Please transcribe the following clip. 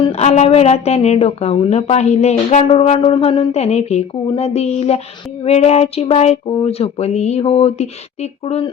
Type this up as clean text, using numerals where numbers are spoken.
आला वेडा, त्याने डोकावून पाहिले, गांडूळ गांडूळ म्हणून त्याने फेकून दिल्या. वेड्याची बायको झोपली होती. तिकडून.